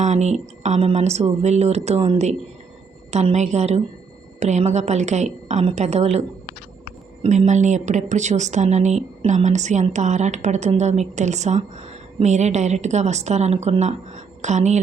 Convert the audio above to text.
అని ఆమె మనసు ఉవ్విళ్ళూరుతూ ఉంది. తన్మయ్ గారు, ప్రేమగా పలికాయి ఆమె పెదవులు. మిమ్మల్ని ఎప్పుడెప్పుడు చూస్తానని నా మనసు ఎంత ఆరాటపడుతుందో మీకు తెలుసా? మీరే డైరెక్ట్గా వస్తారనుకున్నా, కానీ.